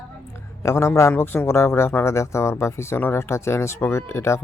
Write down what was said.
এখন আমরা আনবক্সিং করার পরে আপনারা দেখতে পারবা পিছনের একটা চেন স্পকেট এটা।